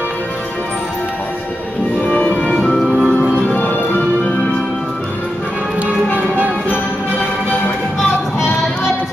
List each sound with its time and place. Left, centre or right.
2.0 s music: left
2.6 s music: centre
3.1 s music: left